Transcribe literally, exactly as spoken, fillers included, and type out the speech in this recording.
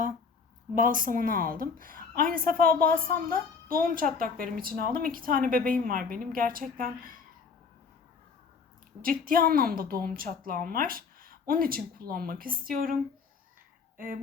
Balsamını aldım. Aynı Safa balsam da doğum çatlaklarım için aldım. İki tane bebeğim var benim. Gerçekten ciddi anlamda doğum çatlağım var. Onun için kullanmak istiyorum.